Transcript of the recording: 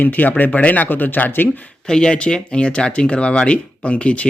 પિનથી આપણે ભરાઈ નાખો તો ચાર્જિંગ થઈ જાય છે. અહીંયા ચાર્જિંગ કરવાવાળી પંખી છે.